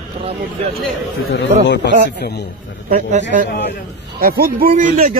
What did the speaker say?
Ti të rregulloj pak si flamur. E fut burri lekë.